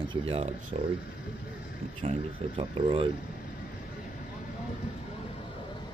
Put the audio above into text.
Council Yard, sorry. Not Chambers, that's up the road.